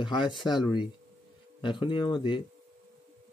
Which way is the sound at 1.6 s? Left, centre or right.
Centre.